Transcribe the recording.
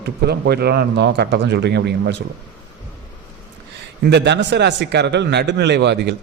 Trip தான் போயிட்டு இருந்தோம், கரெக்டாக தான் சொல்கிறீங்க அப்படிங்கிற மாதிரி சொல்லுவோம். இந்த தனுசு ராசிக்காரர்கள் நடுநிலைவாதிகள்.